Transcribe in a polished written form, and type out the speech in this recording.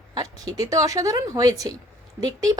আর খেতে তো অসাধারণ হয়েছেই। দেখতেই।